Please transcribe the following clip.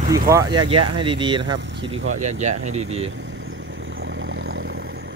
วิเคราะห์แยกแยะให้ดีๆนะครับคิดวิเคราะห์แยกแยะให้ดีๆ